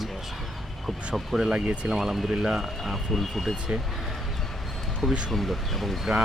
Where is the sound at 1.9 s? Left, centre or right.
Centre.